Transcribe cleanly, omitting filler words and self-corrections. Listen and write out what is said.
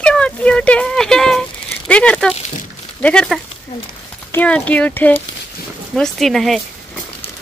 કેવા ક્યુટ હે, દેખાડતો દેખાડતા, કેવા ક્યુટ હે, મસ્તી ના હે.